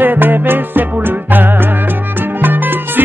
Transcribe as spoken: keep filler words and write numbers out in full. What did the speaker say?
Se debe sepultar.